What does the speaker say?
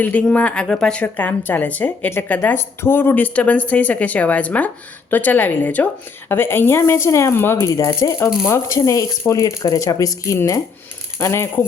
બિલ્ડિંગમાં આગળ પાછળ કામ ચાલે છે, એટલે કદાચ થોડું ડિસ્ટર્બન્સ થઈ શકે છે અવાજમાં, તો ચલાવી લેજો. હવે અહીંયા મેં છે ને આ મગ લીધા છે. હવે મગ છે ને એક્સફોલિએટ કરે છે આપણી સ્કીનને અને ખૂબ.